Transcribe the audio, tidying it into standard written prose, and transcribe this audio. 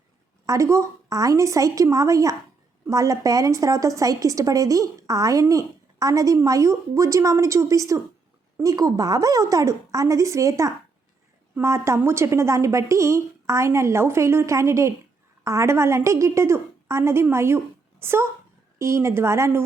అడుగో ఆయనే సైక్కి మావయ్య. వాళ్ళ పేరెంట్స్ తర్వాత సైక్కి ఇష్టపడేది ఆయన్నే అన్నది మయు బుజ్జిమామని చూపిస్తూ. నీకు బాబాయ్ అవుతాడు అన్నది శ్వేత. మా తమ్ము చెప్పిన దాన్ని బట్టి ఆయన love failure candidate, ఆడవాళ్ళంటే గిట్టదు అన్నది మయు. సో ఈయన ద్వారా నువ్వు.